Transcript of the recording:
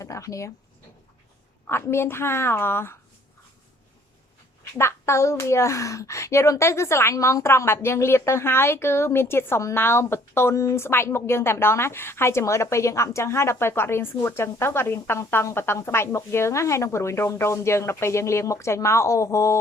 អ្នកទាំងអស់គ្នាអត់មានថាដាក់ទៅវានិយាយរួមទៅគឺស្រឡាញ់ហ្មងត្រង់បែបយើងលាបទៅហើយគឺមានជាតិសំណើមបតុនស្បែកមុខយើងតែម្ដងណាហើយចាំមើលដល់ពេលយើងអប់អញ្ចឹងហើយដល់ពេលគាត់រៀងស្ងួតអញ្ចឹងទៅគាត់រៀងតឹងតឹងបតឹងស្បែកមុខយើងហើយនឹងព្រួញរោមរោមយើងដល់ពេលយើងលាងមុខចេញមកអូហូ។